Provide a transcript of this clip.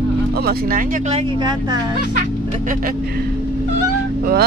Oh, masih nanjak lagi ke atas. Wow.